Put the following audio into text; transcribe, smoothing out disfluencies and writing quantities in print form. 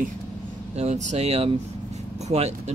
I would say I'm quite